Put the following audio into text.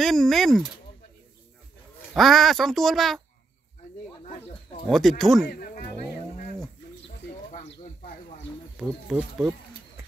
นิน สองตัวหรือเปล่า โอ้ติดทุ่นโอ้ ปึ๊บปึ๊บปึ๊บ